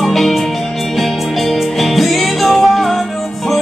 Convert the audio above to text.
Be the one who.